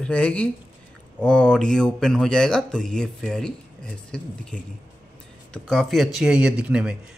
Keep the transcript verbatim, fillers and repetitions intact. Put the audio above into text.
रहेगी और ये ओपन हो जाएगा तो ये फेयरी ऐसे दिखेगी। तो काफ़ी अच्छी है ये दिखने में।